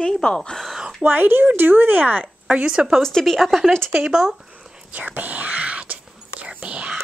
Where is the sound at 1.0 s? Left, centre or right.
Right.